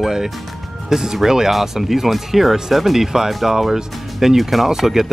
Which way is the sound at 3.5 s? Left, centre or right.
Centre.